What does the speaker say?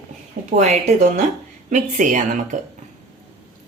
ഉപ്പുമായിട്ട് ഇതൊന്ന് മിക്സ് ചെയ്യാം നമുക്ക്.